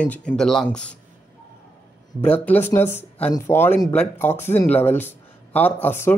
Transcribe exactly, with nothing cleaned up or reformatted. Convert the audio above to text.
In the lungs. Breathlessness and fall in blood oxygen levels are associated.